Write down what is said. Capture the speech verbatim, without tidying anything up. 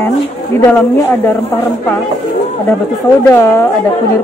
Di dalamnya ada rempah-rempah, ada batu soda, ada kunir.